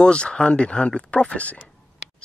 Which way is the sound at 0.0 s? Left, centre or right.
Left.